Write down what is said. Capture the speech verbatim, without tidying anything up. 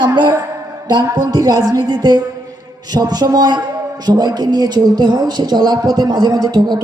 আমরা ডানপন্থী রাজনীতিতে সবসময় সবাইকে নিয়ে চলতে হয়, সে চলার পথে মাঝে মাঝে ঠোকা।